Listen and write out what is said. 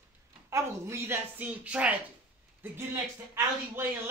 I will leave that scene tragic to get next to alleyway and.